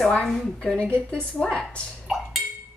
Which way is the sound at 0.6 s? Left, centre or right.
Left.